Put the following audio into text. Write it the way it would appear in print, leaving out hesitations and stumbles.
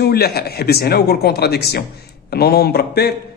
ولا حبس هنا وقول contradiction، nombre pair.